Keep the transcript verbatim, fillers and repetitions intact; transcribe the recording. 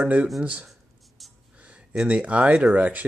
Newtons in the I direction.